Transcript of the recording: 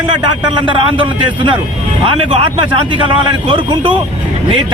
డాక్టర్లందరూ ఆందోళన చేస్తున్నారు. ఆమెకు ఆత్మశాంతి కలవాలని కోరుకుంటూ.